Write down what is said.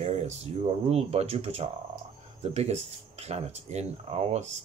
Aquarius, you are ruled by Jupiter, the biggest planet in our